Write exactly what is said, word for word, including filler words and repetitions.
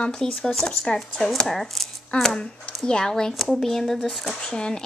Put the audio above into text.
Um, please go subscribe to her. Um, yeah, link will be in the description.